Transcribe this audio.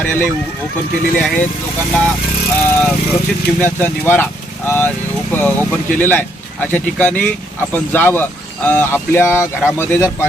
कार्यालय ओपन केलेले आहेत. लोकांना सुरक्षित ठेवण्याचा निवारा ओपन केलेला आहे. अशा ठिकाणी आपण जावं. आपल्या घरामध्ये जर पाणी.